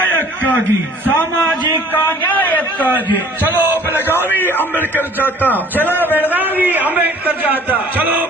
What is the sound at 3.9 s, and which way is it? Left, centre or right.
A man's voice, left.